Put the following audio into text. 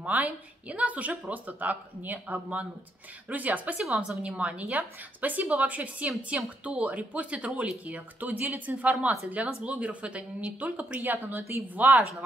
И нас уже просто так не обмануть. Друзья, спасибо вам за внимание. Спасибо вообще всем тем, кто репостит ролики, кто делится информацией. Для нас, блогеров, это не только приятно, но это и важно.